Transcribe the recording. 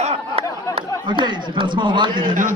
OK, j'ai perdu mon verre qui était là.